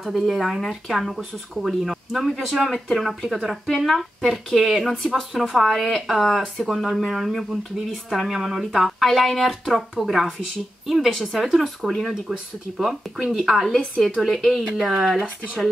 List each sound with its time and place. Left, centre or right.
0.0 s speech: centre
15.1 s speech: right